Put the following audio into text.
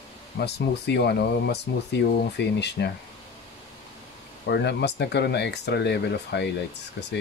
Mas smooth yung finish niya. Or mas nagkaroon ng extra level of highlights kasi.